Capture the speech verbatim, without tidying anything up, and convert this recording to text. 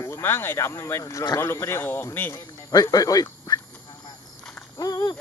มั้งไอ้ดำมันไม่รถรถไม่ได้ออกนี่ เฮ้ยเฮ้ยเฮ้ย